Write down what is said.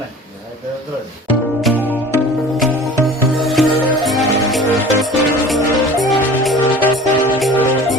Ya, terus.